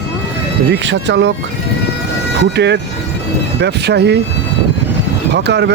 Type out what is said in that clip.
রিক্সা চালক, ফুটের ব্যবসায়ী, হকার।